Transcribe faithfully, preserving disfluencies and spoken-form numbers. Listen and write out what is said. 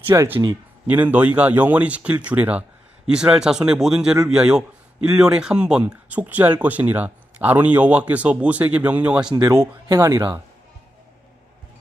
속죄할지니 이는 너희가 영원히 지킬 규례라. 이스라엘 자손의 모든 죄를 위하여 일 년에 한 번 속죄할 것이니라. 아론이 여호와께서 모세에게 명령하신 대로 행하니라.